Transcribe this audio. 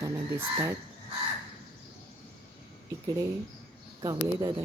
दिसत आहेत. इकडे कावळे दादा.